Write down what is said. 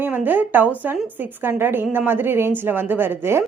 வந்து 1600 இந்த மாதிரி ரேஞ்சில் வந்து வருது.